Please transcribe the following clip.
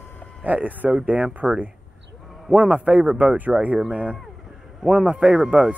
That is so damn pretty. One of my favorite boats right here, man. One of my favorite boats.